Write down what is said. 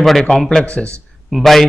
Antibody complexes by